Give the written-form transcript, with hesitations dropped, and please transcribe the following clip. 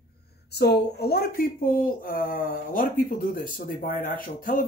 So a lot of people do this. So they buy an actual television.